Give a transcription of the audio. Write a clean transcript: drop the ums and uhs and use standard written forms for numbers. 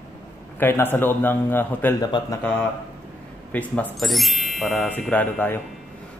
Kahit nasa loob ng hotel, dapat naka face mask pa din para sigurado tayo.